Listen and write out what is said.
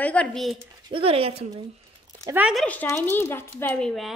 We gotta get something. If I get a shiny, that's very rare.